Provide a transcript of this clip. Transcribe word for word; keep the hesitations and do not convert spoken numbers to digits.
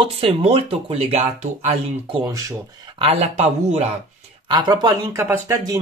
Pozzo è molto collegato all'inconscio, alla paura, a proprio all'incapacità di